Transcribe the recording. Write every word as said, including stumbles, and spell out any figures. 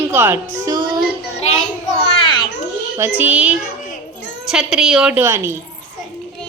કોટ. શું? પછી છત્રી ઓઢવાની.